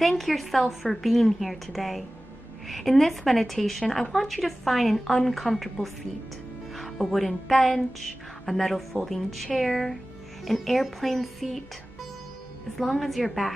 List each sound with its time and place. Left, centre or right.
0.2 s a woman's voice: centre